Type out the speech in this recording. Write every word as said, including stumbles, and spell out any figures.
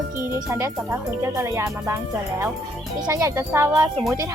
มื่อกี้ดิฉันได้สัมภาษณ์คุณแก้วกัลยามาบางส่วนแล้ว ดิฉันอยากจะทราบว่าสมมติ